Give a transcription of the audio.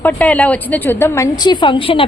దుపట్టా ఎలా వచ్చిందో చూద్దాం. మంచి ఫంక్షన్.